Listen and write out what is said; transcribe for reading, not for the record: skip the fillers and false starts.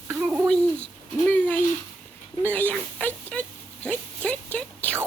โอ้ยเหนื่อย เหนื่อยอย่างเอ้ยเอ้ยเฮ้ยเฮ้ยเฮ้ย